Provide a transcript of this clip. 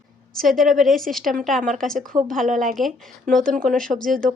Saudi আরবের এই সিস্টেমটা আমার কাছে খুব ভালো লাগে। নতুন কোনো সবজির।